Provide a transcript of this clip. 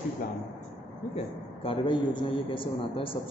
Plan, ठीक है। कार्यवाही योजना ये कैसे बनाता है? सबसे।